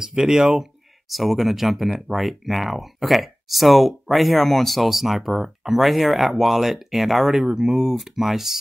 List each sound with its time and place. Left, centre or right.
0.0 s speech: centre
1.0 s speech: centre
7.4 s speech: centre
7.9 s speech: centre